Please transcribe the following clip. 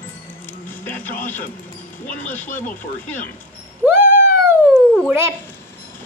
That's awesome. One less level for him. Woo, đẹp.